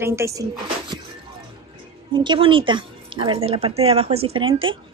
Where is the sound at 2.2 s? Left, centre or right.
Centre.